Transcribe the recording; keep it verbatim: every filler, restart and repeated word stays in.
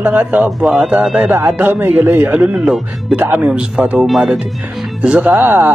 ኣለኻ ኣታ እንታይ ዳ ዓዲ ከመይ ገለ ይዕልሉ ኣለዉ። ብጣዕሚ እዮም ዝፋተዉ ማለት እዩ። እዚ ከዓ።